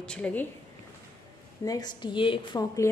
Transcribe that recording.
अच्छी लगी। नेक्स्ट ये एक फ्रॉक लिया।